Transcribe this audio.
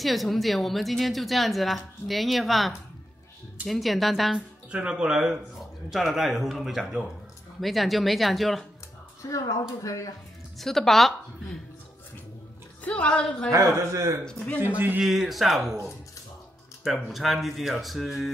谢琼姐，我们今天就这样子了，年夜饭简简单单。现在过来加拿大以后都没讲究。没讲究，没讲究了。吃得饱就可以了。吃得饱。嗯，吃饱了就可以了。还有就是星期一下午的午餐一定要吃。